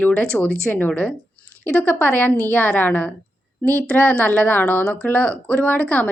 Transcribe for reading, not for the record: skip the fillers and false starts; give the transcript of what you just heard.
ചോദിച്ചു എന്നോട്, ഇതൊക്കെ പറയാൻ നീ ആരാണ്, നീ ഇത്ര നല്ലതാണോ എന്നൊക്കെയുള്ള ഒരുപാട്.